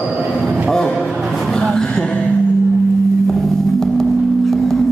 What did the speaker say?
Oh.